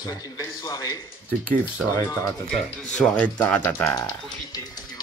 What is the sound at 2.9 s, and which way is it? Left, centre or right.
Speech, centre.